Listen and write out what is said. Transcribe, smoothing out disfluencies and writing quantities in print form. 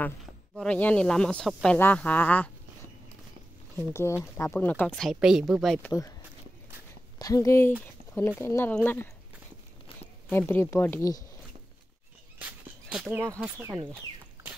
Borok yani lama sok paila ha. Hinkhe tabuk no kok sai pai bo bai bo. Thangwi phunukhe norokna everybody. Satungma hosakani.